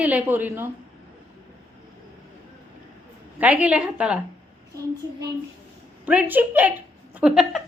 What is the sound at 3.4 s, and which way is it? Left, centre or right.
Speech, centre.